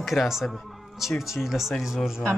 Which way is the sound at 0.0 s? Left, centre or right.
Centre.